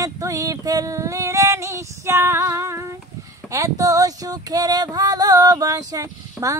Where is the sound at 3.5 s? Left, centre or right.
Right.